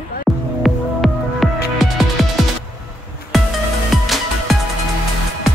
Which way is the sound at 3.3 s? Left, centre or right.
Centre.